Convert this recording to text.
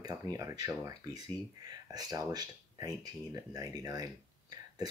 Company out of Chilliwack, BC, established 1999. This